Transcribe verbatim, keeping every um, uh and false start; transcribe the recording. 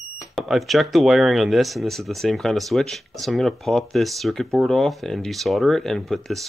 I've checked the wiring on this, and this is the same kind of switch. So I'm gonna pop this circuit board off and desolder it and put this